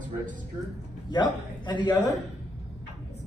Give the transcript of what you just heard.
Register. Yep. And the other?